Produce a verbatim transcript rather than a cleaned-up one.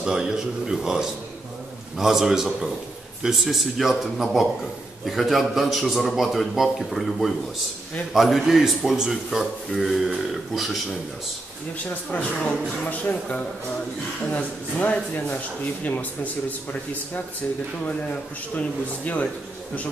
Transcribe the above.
Да, я же говорю, газ. Газовые заправки. То есть все сидят на бабках и хотят дальше зарабатывать бабки при любой власти. А людей используют как э, пушечное мясо. Я вчера спрашивал у Тимошенко, а она знает ли она, что Ефремов спонсирует сепаратистские акции, готова ли она хоть что-нибудь сделать, чтобы